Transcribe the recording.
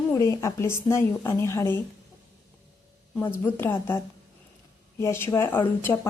यामुळे आपले स्नायू आणि हाडे मजबूत राहतात. याशिवाय अळूच्या.